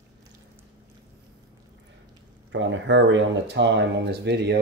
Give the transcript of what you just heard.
Trying to hurry on the time on this video.